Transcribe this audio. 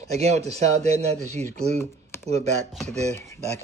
Again, with the saddle dead nut, just use glue, glue it back to the back.